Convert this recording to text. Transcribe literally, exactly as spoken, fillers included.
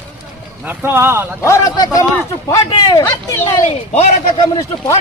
Bharat communist party, Bharat communist party.